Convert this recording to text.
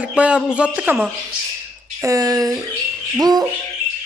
Bayağı bir uzattık ama bu.